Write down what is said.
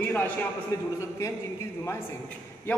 राशियां आपस में जुड़ सकती हैं जिनकी विमाएं सेम या।